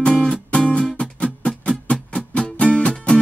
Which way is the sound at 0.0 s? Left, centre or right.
Centre.